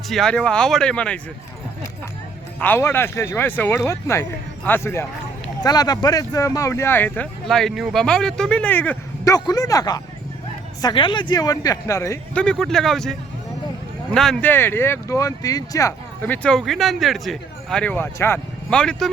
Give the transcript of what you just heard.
अरे वा, आवड आहे म्हणायचं. आवड असल्याशिवाय सवड होत नाही. असू द्या, चला आता बरेच माऊली आहेत लाईन उभा. माऊली, तुम्ही लई ढोकलू नका, सगळ्यांना जेवण भेटणार आहे. तुम्ही कुठल्या गावचे? नांदेड. एक, दोन, तीन, चार, तुम्ही चौघी नांदेडचे. अरे वा, छान. माऊली तुम्ही.